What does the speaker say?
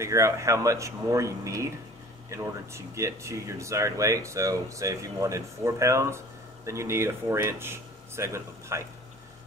Figure out how much more you need in order to get to your desired weight. So say if you wanted 4 pounds, then you need a 4-inch segment of pipe.